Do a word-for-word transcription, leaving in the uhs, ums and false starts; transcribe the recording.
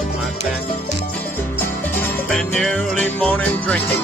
My back. Spend the early morning drinking.